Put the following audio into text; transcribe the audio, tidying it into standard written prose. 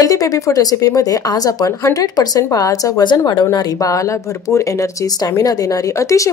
Healthy baby food रेसिपीमध्ये आज आपण 100% बाळाचं वजन वाढवणारी, बाळाला भरपूर एनर्जी, स्टॅमिना देणारी अतिशय